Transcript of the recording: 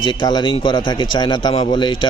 যে কালারিং করা থাকে, চায়না তামা বলে এটা।